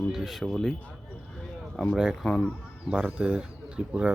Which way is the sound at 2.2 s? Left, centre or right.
Centre.